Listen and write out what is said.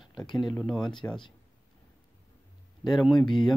Lakin ilun ɣän siasi. Derɛ muc bi yɛm.